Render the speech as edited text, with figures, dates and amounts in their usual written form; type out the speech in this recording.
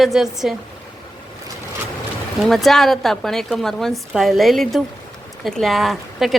Eraser છે. એમાં ચાર હતા, પણ એક અમારા વંશભાઈ લઈ લીધું, એટલે આ પેકેટ.